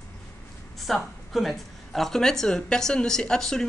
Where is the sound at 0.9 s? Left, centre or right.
Centre.